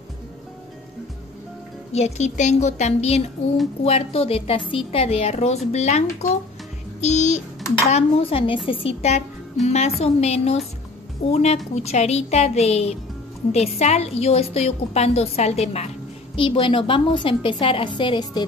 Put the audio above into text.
Y aquí tengo también un cuarto de tacita de arroz blanco y vamos a necesitar más o menos una cucharita de sal. Yo estoy ocupando sal de mar. Y bueno, vamos a empezar a hacer este